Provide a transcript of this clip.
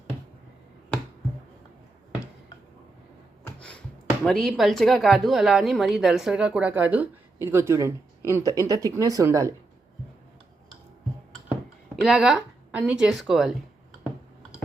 మరీ పల్చగా కాదు, అలా అని మరీ దలసరిగా కూడా కాదు. ఇదిగో చూడండి, ఇంత ఇంత థిక్నెస్ ఉండాలి. ఇలాగా అన్నీ చేసుకోవాలి.